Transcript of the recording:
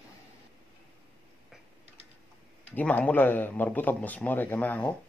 دي معمولة مربوطة بمسمار يا جماعة اهو.